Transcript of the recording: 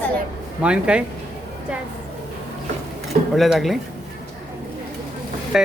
ಮಾವಿನಕಾಯಿ. ಒಳ್ಳೇದಾಗಲಿ.